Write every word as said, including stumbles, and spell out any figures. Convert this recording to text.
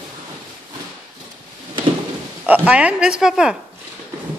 Oh, Ayan, where's Papa?